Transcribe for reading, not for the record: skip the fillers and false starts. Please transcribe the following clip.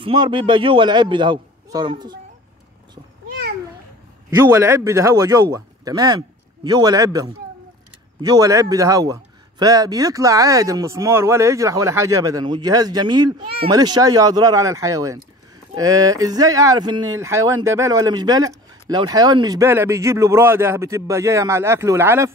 المسمار بيبقى جوه العب ده اهو، صور جوه العب ده هو جوه، تمام، جوه العب اهو، جوه العب ده هو، فبيطلع عادي المسمار ولا يجرح ولا حاجة ابدا، والجهاز جميل ومالهش اي اضرار على الحيوان. إزاي اعرف ان الحيوان ده بالع ولا مش بالع؟ لو الحيوان مش بالع بيجيب له براده بتبقى جاية مع الأكل والعلف.